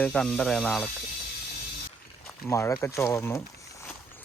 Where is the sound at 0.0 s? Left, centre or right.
Centre.